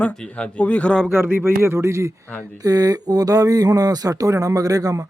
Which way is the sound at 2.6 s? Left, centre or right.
Right.